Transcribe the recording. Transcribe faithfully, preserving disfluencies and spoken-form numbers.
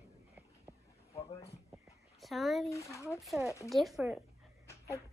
Some of these hogs are different. Like.